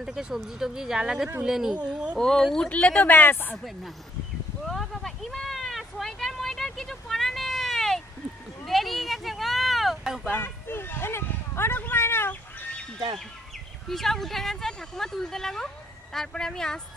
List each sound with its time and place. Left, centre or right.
0.0 s speech: centre
2.1 s speech: centre
2.6 s speech: centre
3.5 s speech: centre
4.6 s a sound: centre
10.3 s a sound: left
13.8 s speech: centre